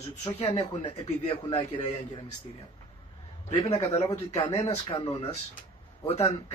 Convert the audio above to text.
Τους, όχι αν έχουν, επειδή έχουν άκυρα ή έγκυρα μυστήρια. Πρέπει να καταλάβω ότι κανένας κανόνας, όταν